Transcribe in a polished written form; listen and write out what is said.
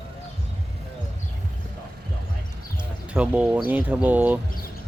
เทอร์โบนี่เทอร์โบ